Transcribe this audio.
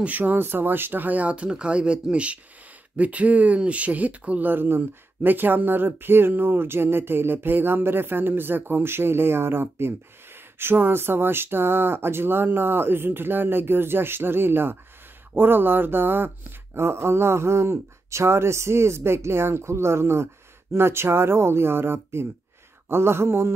Şu an savaşta hayatını kaybetmiş bütün şehit kullarının mekanları pir nur cennet eyle. Peygamber Efendimiz'e komşu eyle ya Rabbim. Şu an savaşta acılarla, üzüntülerle, gözyaşlarıyla oralarda Allah'ım çaresiz bekleyen kullarına çare ol ya Rabbim. Allah'ım.